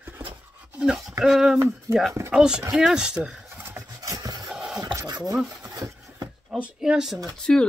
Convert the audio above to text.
Nou, ja, als eerste. Oppakken hoor. Als eerste natuurlijk.